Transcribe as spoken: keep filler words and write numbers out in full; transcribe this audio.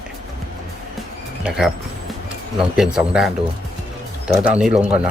นะครับ ลองเปลี่ยนสองด้านดู แต่ว่าตอนนี้ลงก่อนนะ